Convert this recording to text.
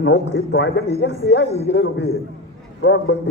60 ถอยยังอีกยังเสียอีกอยู่เลยหลวงพี่ ลองเบิ่ง